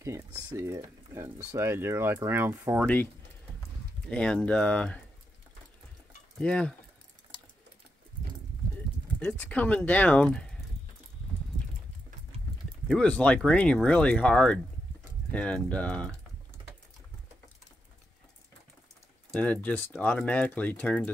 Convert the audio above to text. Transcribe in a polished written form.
Can't see it on the side there, like around 40. And yeah, it's coming down. It was like raining really hard, and then it just automatically turned to